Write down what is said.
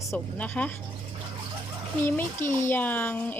สมนะคะ มีไม่กี่อย่าง